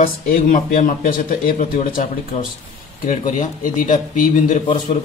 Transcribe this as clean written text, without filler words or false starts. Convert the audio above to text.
ବାସ୍, ଏ କୁ ମାପିବା, ମାପିବା ସହିତ ଏ ପ୍ରତି ଗୋଟେ ଚାପଟି କ୍ରସ୍ କ୍ରିଏଟ୍ କରିବା। ଏ ଦୁଇଟା ପି ବିନ୍ଦୁରେ ପରସ୍ପର।